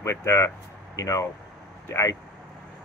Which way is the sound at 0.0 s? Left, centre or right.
Left.